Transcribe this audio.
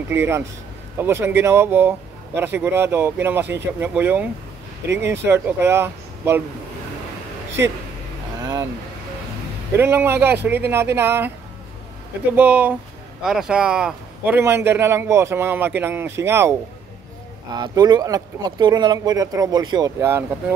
Clearance. Tapos ang ginawa po, para sigurado, pinamasin shop niya po yung ring insert o kaya valve seat. Yan. Ganun lang mga guys, ulitin natin ha. Ito po, para sa o reminder na lang po sa mga makinang singaw. Magturo na lang po sa troubleshoot. Yan.